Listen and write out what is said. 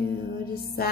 Just